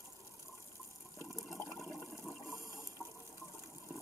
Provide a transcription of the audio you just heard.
(no speech)